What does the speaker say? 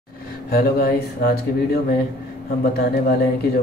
Hello guys, आज के video में हम बताने वाले हैं कि जो।